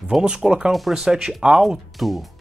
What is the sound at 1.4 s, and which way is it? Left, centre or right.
Speech, centre.